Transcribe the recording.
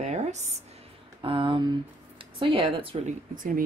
Barris. So yeah, that's really, it's going to be